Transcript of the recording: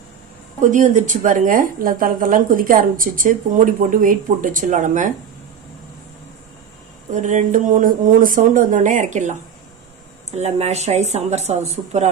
கொதி வந்துடுச்சு பாருங்க, நல்லா தலை தலன்னு கொதிக்க ஆரம்பிச்சிச்சு. இப்போ மூடி போட்டு வெயிட் போட்டு வச்சிடலாம். நம்ம ஒரு 2 3 சவுண்டு வந்தோடனே இறக்கிடலாம். நல்லா மேஷ் ஆகி சாம்பார் சாதம் சூப்பராக.